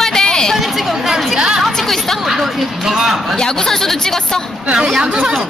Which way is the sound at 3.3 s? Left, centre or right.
Centre.